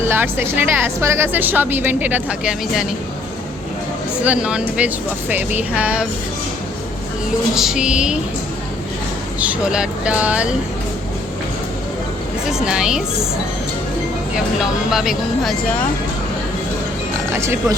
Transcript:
Large section. এটা অ্যাসপারাগাসের সব event এটা থাকে, আমি জানি। This is a non-veg buffet. We have luchi, ছোলার ডাল. This is nice. We have লম্বা বেগুন ভাজা। অ্যাকচুয়ালি।